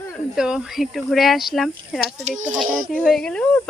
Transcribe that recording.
তো একটু ঘুরে আসলাম, রাস্তাতে একটু হাঁটাহাঁটি হয়ে গেল।